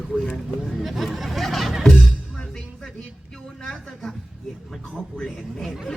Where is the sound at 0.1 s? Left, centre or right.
Centre.